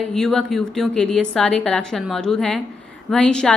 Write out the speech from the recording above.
युवक युवतियों के लिए सारे कलेक्शन मौजूद हैं। वहीं।